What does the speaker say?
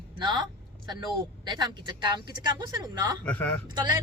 เนาะสนุกได้ทำกิจกรรมกิจกรรมก็สนุกเนาะ นะฮะ ตอนแรก